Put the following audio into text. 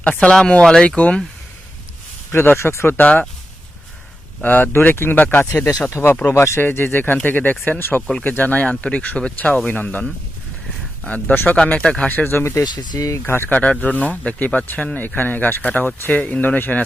আসসালামু আলাইকুম প্রিয় দর্শক শ্রোতা, দূরে কিংবা কাছে, দেশ অথবা প্রবাসে যে যেখান থেকে দেখছেন সকলকে জানাই আন্তরিক শুভেচ্ছা অভিনন্দন। দর্শক, আমি একটা ঘাসের জমিতে এসেছি ঘাস কাটার জন্য। দেখতেই পাচ্ছেন এখানে ঘাস কাটা হচ্ছে ইন্দোনেশিয়ান।